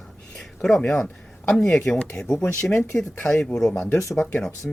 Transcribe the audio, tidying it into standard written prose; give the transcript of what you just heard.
그러면 앞니의 경우 대부분 cemented 타입으로 만들 수밖에 없습니다.